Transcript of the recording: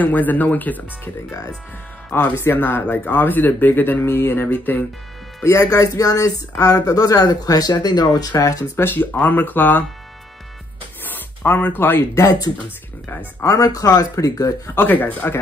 Wins and no one cares. I'm just kidding, guys. Obviously, I'm not like, obviously they're bigger than me and everything. But yeah, guys, to be honest, those are out of the question. I think they're all trash, and especially Armorclaw. Armor Claw, you're dead too. I'm just kidding, guys. Armor Claw is pretty good. Okay, guys. Okay,